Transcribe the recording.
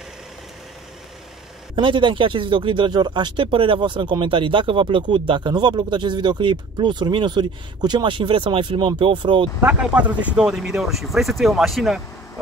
Înainte de a încheia acest videoclip, dragilor, aștept părerea voastră în comentarii, dacă v-a plăcut, dacă nu v-a plăcut acest videoclip, plusuri, minusuri, cu ce mașini vreți să mai filmăm pe off-road. Dacă ai 42.000 de euro și vrei să-ți iei o mașină,